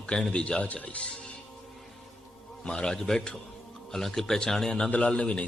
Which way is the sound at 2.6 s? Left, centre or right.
Left.